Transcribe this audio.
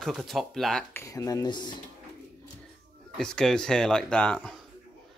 Cookertop black, and then this goes here like that.